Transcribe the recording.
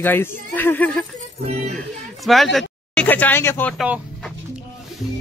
Guys smile से खिंचाएंगे photo.